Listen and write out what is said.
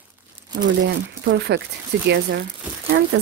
Really perfect together. And as